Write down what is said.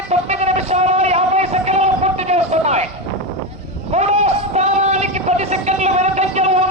9 నిమిషాల 50 సెకండ్లు పూర్తి చేస్తున్నాయి. మూడో స్థానానికి 10 సెకండ్లు వెనుకంజలో.